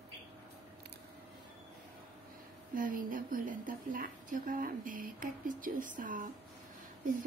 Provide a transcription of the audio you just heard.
Và mình đã vừa luyện tập lại cho các bạn về cách viết chữ sò. Bên